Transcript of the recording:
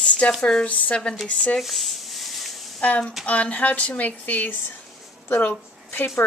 Steffers 76 on how to make these little paper